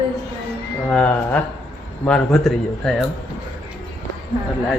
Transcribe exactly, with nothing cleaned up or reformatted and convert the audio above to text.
હા, મારો ભત્રીજો થાય એમ એટલે.